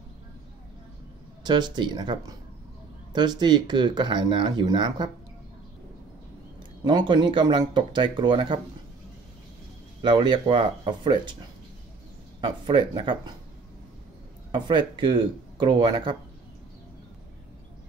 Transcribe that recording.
Thirsty นะครับ Thirsty คือกระหายน้ำหิวน้ำครับ น้องคนนี้กำลังตกใจกลัวนะครับ เราเรียกว่า afraid afraid นะครับ afraid คือกลัวนะครับ